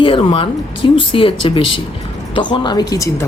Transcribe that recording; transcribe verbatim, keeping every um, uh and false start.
এর মান কিউসি এর চেয়ে বেশি, তখন আমি কি চিন্তা?